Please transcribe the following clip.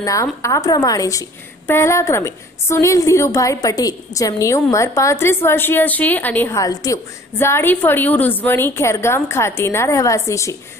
નામ આ પ્રમાણે છે. પહેલા ક્રમે સુનિલ ધીરુભાઈ પટેલ, જેમની ઉંમર 35 વર્ષીય છે અને હાલ તેઓ ઝાડી ફળિયું, રૂઝવણી, ખેરગામ ખાતેના રહેવાસી છે.